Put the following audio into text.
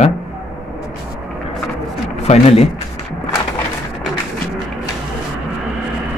Finally.